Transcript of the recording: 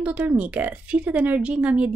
Endotermike, thithet energji nga mjedisi.